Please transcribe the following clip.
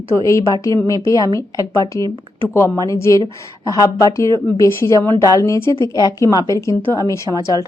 তো এই বাটির মেপেই আমি এক বাটির একটু কম, মানে যে হাফ বাটির বেশি যেমন ডাল নিয়েছি ঠিক একই মাপের কিন্তু আমি শ্যামা চালটা।